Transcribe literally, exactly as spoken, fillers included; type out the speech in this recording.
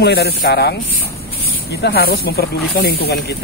Mulai dari sekarang, kita harus memperdulikan lingkungan kita.